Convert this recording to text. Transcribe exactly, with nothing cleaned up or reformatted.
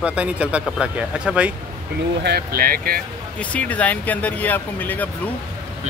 पता ही नहीं चलता कपड़ा क्या है। अच्छा भाई, ब्लू है, ब्लैक है। इसी डिज़ाइन के अंदर ये आपको मिलेगा ब्लू।